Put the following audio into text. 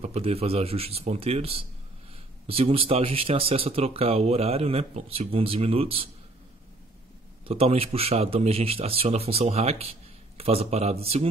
Para poder fazer o ajuste dos ponteiros. No segundo estágio a gente tem acesso a trocar o horário, né, segundos e minutos. Totalmente puxado também a gente aciona a função rack, que faz a parada do segundo.